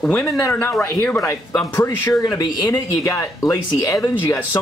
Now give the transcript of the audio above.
Women that are not right here, but I'm pretty sure are going to be in it. You got Lacey Evans, you got